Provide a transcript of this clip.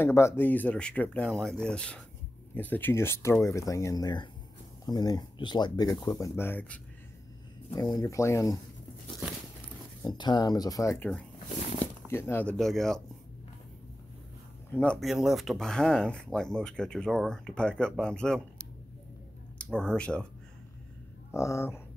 Thing about these that are stripped down like this is that you just throw everything in there. I mean, they're just like big equipment bags. And when you're playing and time is a factor, getting out of the dugout, you're not being left behind like most catchers are to pack up by himself or herself.